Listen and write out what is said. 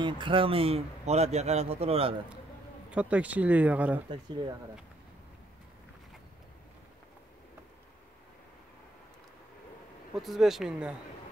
40 ming holatiga qarab sotilaveradi. Katta kichikligiga qarab. Katta kichikligiga qarab. 35 mingdan.